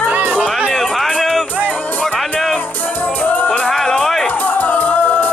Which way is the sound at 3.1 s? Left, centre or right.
Left.